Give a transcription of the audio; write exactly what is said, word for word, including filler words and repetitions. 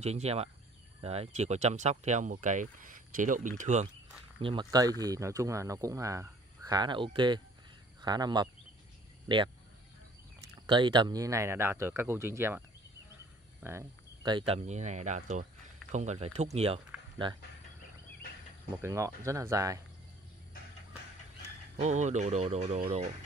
Chú anh chị em ạ. Đấy, chỉ có chăm sóc theo một cái chế độ bình thường. Nhưng mà cây thì nói chung là nó cũng là khá là ok, khá là mập, đẹp. Cây tầm như thế này là đạt rồi các cô chú anh chị em ạ. Đấy, cây tầm như thế này đạt rồi, không cần phải thúc nhiều. Đây, một cái ngọn rất là dài. Ô, đổ đổ đổ đổ đổ.